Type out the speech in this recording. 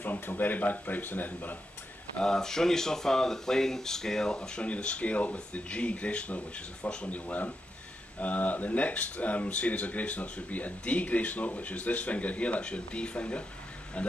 From Kilberry Bagpipes in Edinburgh. I've shown you so far the plain scale. I've shown you the scale with the G grace note, which is the first one you'll learn. The next series of grace notes would be a D grace note, which is this finger here, that's your D finger, and